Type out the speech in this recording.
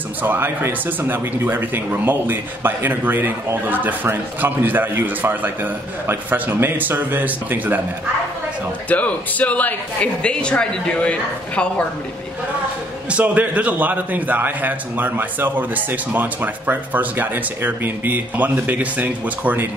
So I create a system that we can do everything remotely by integrating all those different companies that I use as far as like the professional maid service, things of that matter. So. Dope. So like, if they tried to do it, how hard would it be? So there's a lot of things that I had to learn myself over the 6 months when I first got into Airbnb. One of the biggest things was coordinating